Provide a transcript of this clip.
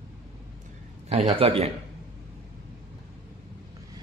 看一下这边。